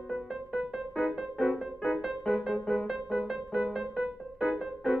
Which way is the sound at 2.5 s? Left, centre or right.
Centre.